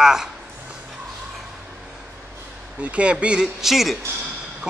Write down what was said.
When you can't beat it, cheat it. Come